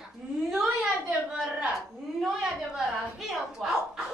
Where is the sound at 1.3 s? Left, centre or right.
Centre.